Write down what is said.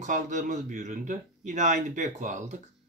Kaldığımız bir üründü. Yine aynı Beko aldık.